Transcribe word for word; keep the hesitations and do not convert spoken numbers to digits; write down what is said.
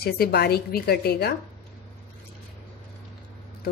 अच्छे से बारीक भी कटेगा। तो।